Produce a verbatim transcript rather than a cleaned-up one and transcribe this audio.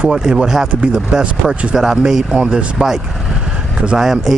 For it, it would have to be the best purchase that I made on this bike, because I am able.